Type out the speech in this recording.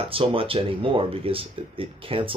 So much anymore because it cancels.